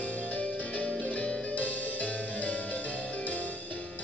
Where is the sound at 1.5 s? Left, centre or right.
Left.